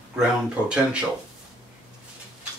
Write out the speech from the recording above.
Ground potential.